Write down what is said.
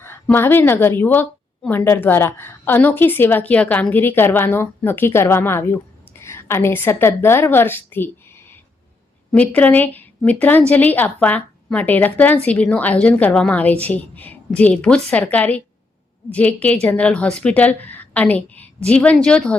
મહાવીરનગર યુવક મંડળ દ્વારા અનોખી સેવાકીય કામગીરી કરવાનો નક્કી કરવામાં આવ્યું અને સતત દર વર્ષથી મિત્રને મિત્રાંજલિ આપવા માટે રક્તદાન શિબિરનું આયોજન કરવામાં આવે છે, જે ભુજ સરકારી જે કે જનરલ હોસ્પિટલ અને જીવનજ્યોત.